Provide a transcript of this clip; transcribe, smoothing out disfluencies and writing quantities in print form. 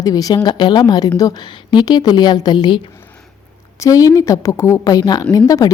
అది విషయంగా ఎలా మారిందో నీకే తెలియాలి తల్లి. చేయని తప్పుకు పైన నిందపడి.